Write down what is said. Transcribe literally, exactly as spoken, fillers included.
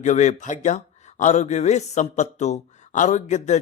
ಆರೋಗ್ಯವೇ ಭಾಗ್ಯ, ಆರೋಗ್ಯವೇ ಸಂಪತ್ತು. ಆರೋಗ್ಯದ.